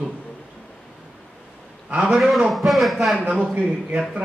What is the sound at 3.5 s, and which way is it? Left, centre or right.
Speech, right.